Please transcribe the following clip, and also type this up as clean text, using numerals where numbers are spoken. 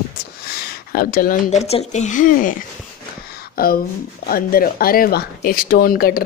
अब चलो अंदर चलते हैं। अब अंदर, अरे वाह, एक स्टोन कटर।